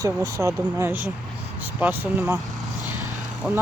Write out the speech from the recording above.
Цьому саду майже спасу нема. У